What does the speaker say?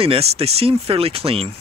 They seem fairly clean.